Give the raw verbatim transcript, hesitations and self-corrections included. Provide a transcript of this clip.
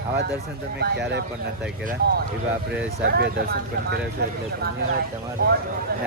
આવા દર્શન તો મેં ક્યારેય પણ નહોતા કર્યા, એવા આપણે સાહેબે દર્શન પણ કર્યા છે, એટલે ધન્યવાદ તમારો. અને.